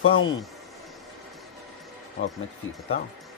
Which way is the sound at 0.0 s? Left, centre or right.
Left.